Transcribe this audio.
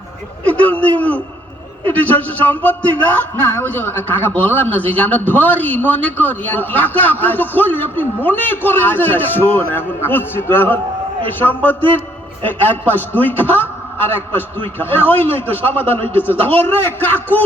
একদম দিমু, এটি শস্য সম্পত্তি না? না, ওই যে কাকা বললাম না যে আমরা ধরি মনে করি আর কি। কাকা আপনি তো কইলেন, আপনি মনে করেন যে আচ্ছা শোন, এখন বুঝছি তো, এখন এই সম্পত্তির এক পাশ তুই খা আর এক পাশ তুই খা, হইলেই তো সমাধান হয়ে গেছে। যা। ওরে কাকু।